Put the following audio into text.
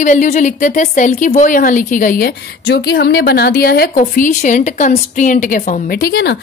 Value जो लिखते थे सेल की वो यहाँ लिखी गई है, जो कि हमने बना दिया है कोफिशिएंट कंस्ट्रेंट के फॉर्म में, ठीक है ना।